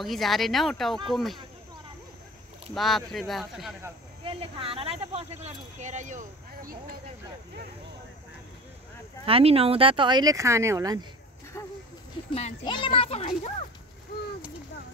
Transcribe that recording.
अघि झारेन हौ टाउकोमै। बाफ्रे बाफ्रे। यसले खानालाई त बसेको त ढुकेर यो। हामी नहुँदा त अहिले खाने होला नि। मान्छे।